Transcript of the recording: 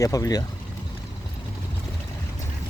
Yapabiliyor.